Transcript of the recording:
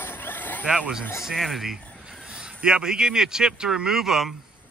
That was insanity. Yeah, but he gave me a tip to remove them.